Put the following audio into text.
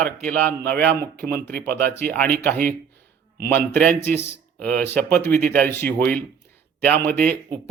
तारखेला नव्या मुख्यमंत्रीपदाची आणि काही मंत्र्यांची शपथविधी त्या दिवशी होईल. त्यामध्ये.